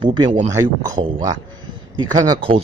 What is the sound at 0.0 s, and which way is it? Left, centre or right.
Speech, centre.